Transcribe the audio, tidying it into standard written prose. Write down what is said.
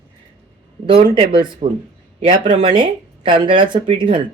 2 tablespoon याप्रमाणे तांदळाचं पीठ घालते.